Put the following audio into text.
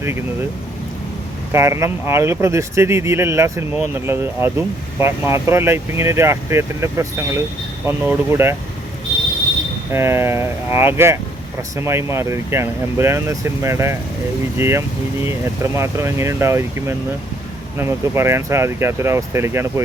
ഇരിക്കുന്നത്. കാരണം ആളുകൾ പ്രതീക്ഷിച്ച രീതിയിലല്ല സിനിമ വന്നിട്ടുള്ളത്. അതും മാത്രമല്ല, ഇപ്പം ഇങ്ങനെ രാഷ്ട്രീയത്തിന്റെ പ്രശ്നങ്ങൾ വന്നതോടുകൂടെ ആകെ പ്രശ്നമായി മാറിയിരിക്കുകയാണ്. എമ്പുരാൻ എന്ന സിനിമയുടെ വിജയം ഇനി എത്രമാത്രം എങ്ങനെ ഉണ്ടായിരിക്കുമെന്ന് നമുക്ക് പറയാൻ സാധിക്കാത്തൊരവസ്ഥയിലേക്കാണ് പോയി.